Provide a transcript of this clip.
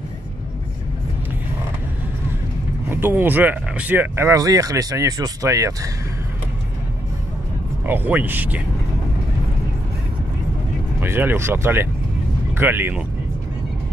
Думал, уже все разъехались, они все стоят. Гонщики. Взяли, ушатали калину.